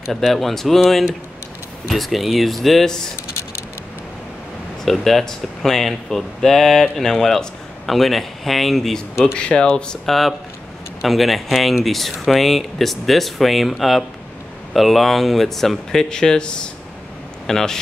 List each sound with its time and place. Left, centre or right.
0.1 s speech: centre
1.9 s speech: centre
4.8 s speech: centre
9.2 s speech: centre
10.0 s speech: centre